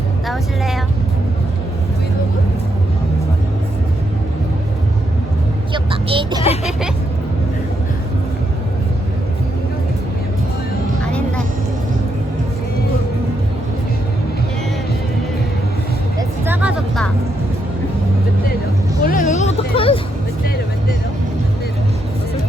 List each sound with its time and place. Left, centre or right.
0.3 s music: centre
5.7 s vehicle: centre
6.7 s vehicle: centre
16.5 s music: centre
19.0 s hubbub: left